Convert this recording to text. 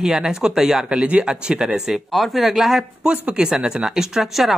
ही आना, इसको तैयार कर लीजिए अच्छी तरह से। और फिर अगला है पुष्प की संरचना, स्ट्रक्चर।